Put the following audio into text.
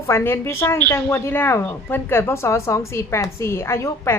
ฝันเห็นพี่ชายตั้งแต่งวดที่แล้ว เพิ่นเกิดพ.ศ. 2484 อายุ